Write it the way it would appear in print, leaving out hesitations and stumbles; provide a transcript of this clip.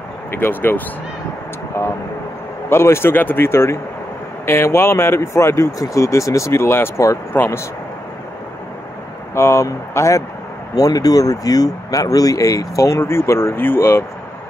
It goes ghost. By the way, still got the V30. And while I'm at it, before I do conclude this, and this will be the last part, promise. I had wanted to do a review, not really a phone review, but a review of